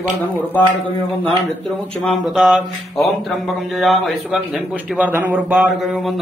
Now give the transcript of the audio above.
वर्धन उर्वारुकमिव बन्धनान् मृत्युर्मुक्षमामृतात्। ॐ त्र्यम्बकं जयामहे सुगन्धिं पुष्टिवर्धनम् उर्वारुकमिव।